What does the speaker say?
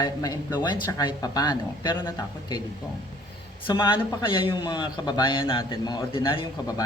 Maimpluwensya kahit papano, pero natakot kay Digong. So maano pa kaya yung mga kababayan natin, mga ordinaryong kababayan?